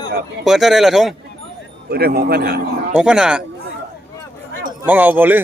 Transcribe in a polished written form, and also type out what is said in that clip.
ครับ เปิดเท่าไหร่ล่ะทง เปิดได้ 6,500 6,500 มองเอาบ่หรือ